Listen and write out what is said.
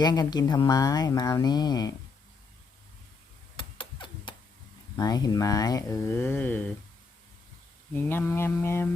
แย่งกันกินทำไม มาเอานี่ ไหมเห็นไหมเออ งำงำงำ.